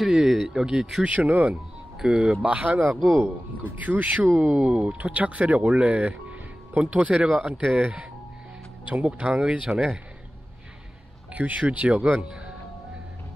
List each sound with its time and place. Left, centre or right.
0.3 s speech: centre
1.0 s speech: right
2.0 s speech: centre
2.6 s speech: right
3.1 s speech: right
3.6 s speech: right
4.4 s speech: right
11.3 s speech: right
12.3 s music: centre